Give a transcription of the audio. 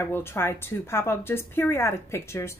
I will try to pop up just periodic pictures.